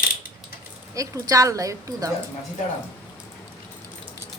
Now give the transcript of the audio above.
একটু চাল দাও, একটু দাও। সীতারাম।